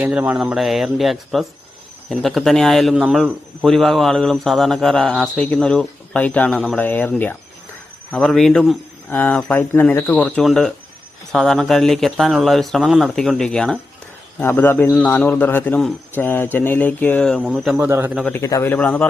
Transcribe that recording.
കേന്ദ്രമാണ് നമ്മുടെ air India express. എന്തൊക്കെ തന്നെയായാലും നമ്മൾ ഭൂരിഭാഗം ആളുകളും സാധാരണക്കാർ ആശ്രയിക്കുന്ന ഒരു ഫ്ലൈറ്റാണ് നമ്മുടെ എയർ ഇന്ത്യ. അവർ വീണ്ടും ഫ്ലൈറ്റിന്റെ നിരക്ക് കുറച്ചുകൊണ്ട് സാധാരണക്കാരിലേക്ക് എത്താനുള്ള ഒരു ശ്രമങ്ങൾ നടത്തിക്കൊണ്ടിരിക്കുകയാണ്. അബുദാബിയിൽ നിന്ന് 400 ദർഹത്തിനും ചെന്നൈയിലേക്ക് 350 ദർഹത്തിനൊക്കെ ടിക്കറ്റ് അവൈലബിൾ ആണെന്ന്.